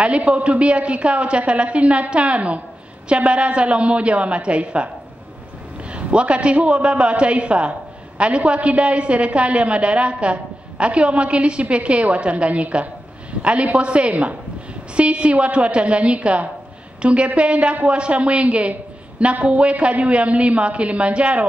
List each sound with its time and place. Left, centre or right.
0.0 s a woman's voice: right